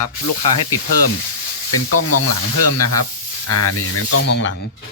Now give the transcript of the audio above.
ครับลูกค้าให้ติดเพิ่ม เป็นกล้องมองหลังเพิ่มนะครับ นี่เป็นกล้องมองหลัง